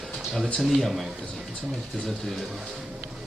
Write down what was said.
Але це не я маю казати, це мають казати.